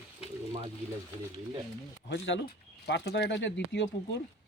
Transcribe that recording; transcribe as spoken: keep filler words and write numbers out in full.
মাছগুলো ধরে দিলে। হয়েছে চালু। পার্থদার এটা হচ্ছে দ্বিতীয় পুকুর।